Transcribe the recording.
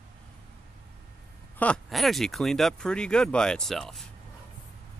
Huh, that actually cleaned up pretty good by itself.